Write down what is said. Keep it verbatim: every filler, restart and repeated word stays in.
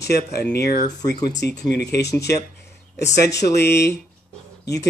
Chip, a near frequency communication chip. Essentially, you can